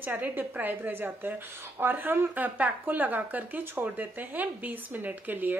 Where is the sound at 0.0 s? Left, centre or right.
Right.